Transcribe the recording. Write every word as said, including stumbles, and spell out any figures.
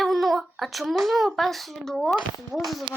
Дивно, а чому у нього перший урок був з?